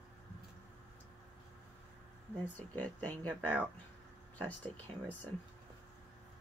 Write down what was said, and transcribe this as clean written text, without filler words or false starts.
That's a good thing about plastic canvassing.